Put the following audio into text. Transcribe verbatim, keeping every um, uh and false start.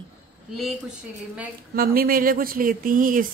ले कुछ नहीं ली मैं। मम्मी मेरे लिए कुछ लेती ही इस।